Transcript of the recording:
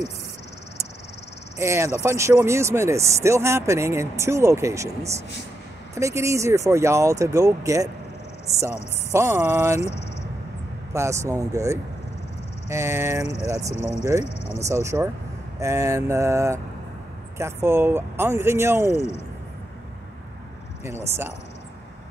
And the Fun Show Amusement is still happening in two locations to make it easier for y'all to go get some fun. Place Longueuil, and that's in Longueuil on the South Shore, and Carrefour Angrignon in LaSalle.